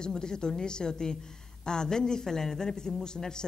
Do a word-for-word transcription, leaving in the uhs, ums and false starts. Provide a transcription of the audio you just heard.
Ότι είχε τονίσει ότι α, δεν ήθελε, δεν επιθυμούσε να έρθει.